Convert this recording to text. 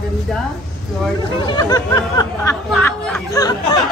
Ganda. Lord, thank you for everything.